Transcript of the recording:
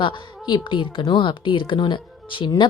இப்படி இருக்கணும் அப்படி இருக்கணும்னு. சின்ன